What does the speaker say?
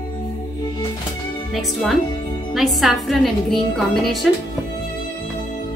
Next one, nice saffron and green combination.